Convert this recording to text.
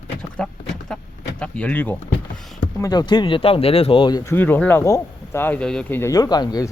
착딱 착딱 딱 열리고, 그러면 이제 뒤로 이제 딱 내려서 주유를 하려고 딱 이제 이렇게 이제 열 거 아닙니까?